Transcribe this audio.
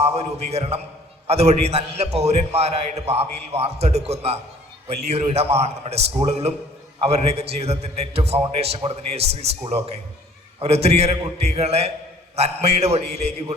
രൂപീകരണം, അതുവഴി നല്ല പൗരന്മാരായിട്ട് ഭാവിയിൽ വാർത്തെടുക്കുന്ന വലിയൊരു ഇടമാണ് നമ്മുടെ സ്കൂളുകളും അവരുടെയൊക്കെ ജീവിതത്തിന്റെ ഏറ്റവും ഫൗണ്ടേഷൻ കൊടുക്കുന്ന നേഴ്സറി സ്കൂളൊക്കെ. അവരൊത്തിരിയേറെ കുട്ടികളെ നന്മയുടെ വഴിയിലേക്ക്.